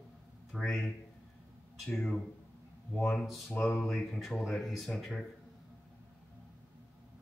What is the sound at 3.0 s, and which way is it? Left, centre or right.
Speech, centre.